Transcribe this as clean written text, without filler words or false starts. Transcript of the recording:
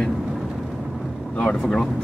Da er det for glatt.